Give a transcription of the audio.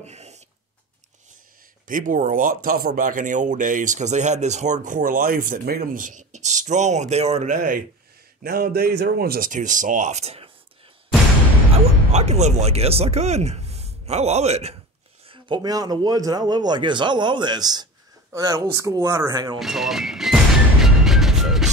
People were a lot tougher back in the old days because they had this hardcore life that made them strong like they are today. Nowadays, everyone's just too soft. I can live like this. I could. I love it. Put me out in the woods and I live like this. I love this. Oh, that old school ladder hanging on top.